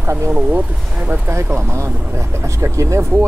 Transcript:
Caminhão no outro, aí vai ficar reclamando. Acho que aqui nevou,